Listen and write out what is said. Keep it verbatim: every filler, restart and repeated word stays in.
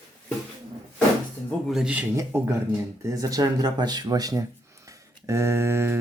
Jestem w ogóle dzisiaj nieogarnięty. Zacząłem drapać właśnie yy,